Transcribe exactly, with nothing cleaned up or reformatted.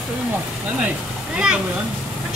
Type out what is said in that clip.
Sabi mo, nanay, kita mo yun?